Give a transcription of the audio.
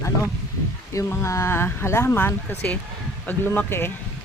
Ano, yung mga halaman kasi pag lumaki.